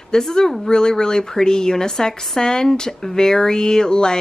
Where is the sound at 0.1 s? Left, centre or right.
Centre.